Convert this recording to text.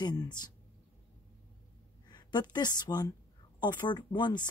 Sins. But this one offered one.